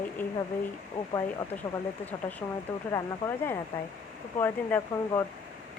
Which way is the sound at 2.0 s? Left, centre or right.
Centre.